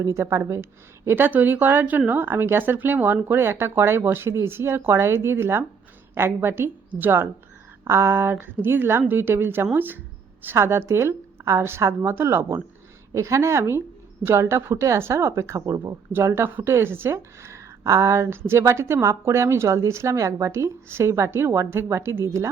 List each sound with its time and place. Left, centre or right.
0.0 s a woman's voice: right